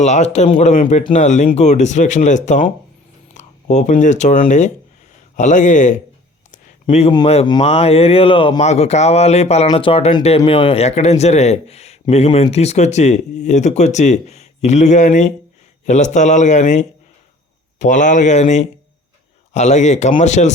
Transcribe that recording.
Last time కూడా మేము పెట్టిన లింకు డిస్క్రిప్షన్లో ఇస్తాం, ఓపెన్ చేసి చూడండి. అలాగే మీకు మా ఏరియాలో మాకు కావాలి పలానా చోట అంటే మేము ఎక్కడైనా సరే మీకు మేము తీసుకొచ్చి ఎత్తుక్కొచ్చి ఇల్లు కానీ, ఇళ్ళ స్థలాలు కానీ, పొలాలు కానీ, అలాగే కమర్షియల్.